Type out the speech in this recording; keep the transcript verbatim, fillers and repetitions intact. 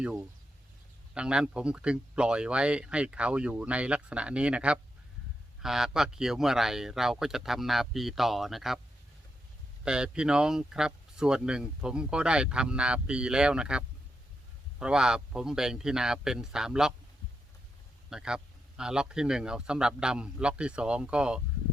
อยู่ ดังนั้นผมถึงปล่อยไว้ให้เขาอยู่ในลักษณะนี้นะครับ หากว่าเขียวเมื่อไหร่เราก็จะทำนาปีต่อนะครับ แต่พี่น้องครับส่วนหนึ่งผมก็ได้ทำนาปีแล้วนะครับ เพราะว่าผมแบ่งที่นาเป็นสามล็อกนะครับล็อกที่หนึ่งเอาสำหรับดำล็อกที่สองก็